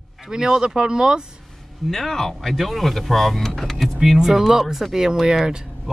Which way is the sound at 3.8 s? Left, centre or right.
Centre.